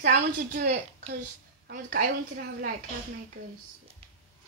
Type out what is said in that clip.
So I want to do it because I wanted to have like Maker.